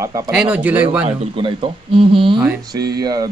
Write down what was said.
Ayun, oh, July 1, oh. Idol ko na ito. Ayan. Si